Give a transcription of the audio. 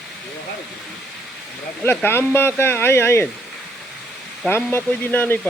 એટલે કામમાં કાંઈ અહીં જ કામમાં કોઈ દી ના નહીં.